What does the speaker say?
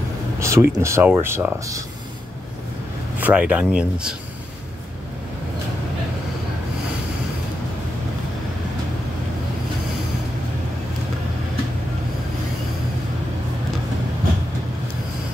Sweet and sour sauce. Fried onions.